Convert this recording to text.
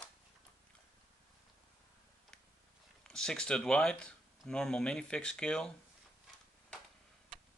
6 stud wide, normal minifig scale.